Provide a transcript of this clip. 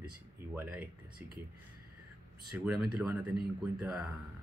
Es igual a este, así que seguramente lo van a tener en cuenta.